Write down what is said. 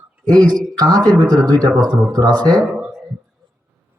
এই কাহাফের ভিতরে দুইটা প্রশ্নের উত্তর আছে।